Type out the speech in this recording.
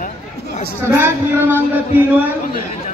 Match क्रमांक 3 वर.